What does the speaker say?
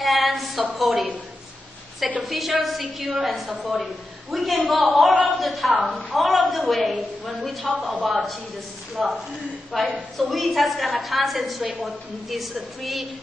And supportive. Sacrificial, secure, and supportive. We can go all over the town, all of the way when we talk about Jesus' love, right? So we just gonna concentrate on these three.